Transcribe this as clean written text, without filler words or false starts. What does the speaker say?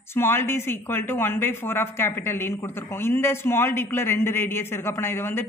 Small d is equal to 1/4 of capital டின்னு கொடுத்துருக்கோம். இந்த small டிக்குள்ளே ரெண்டு ரேடியஸ் இருக்குது. அப்போ நான் இதை வந்து